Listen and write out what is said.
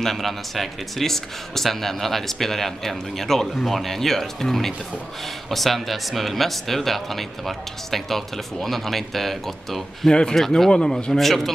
Nämner han en säkerhetsrisk och sen nämner han att det spelar ändå ingen roll vad ni än gör, det kommer ni inte få. Och sen det som är väl mest det är det att han inte varit stängt av telefonen, han har inte gått och Ni har ju försökt nå honom alltså? Försökt.